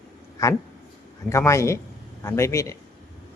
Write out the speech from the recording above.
หันเข้ามาอย่างนี้ หันใบมีดเนี่ย